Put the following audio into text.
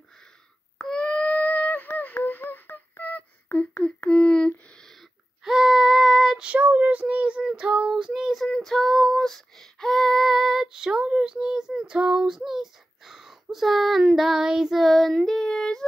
Head, shoulders, knees and toes, knees and toes. Head, shoulders, knees and toes, knees and eyes and ears.